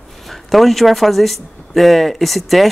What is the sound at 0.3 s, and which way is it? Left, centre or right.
Speech, centre.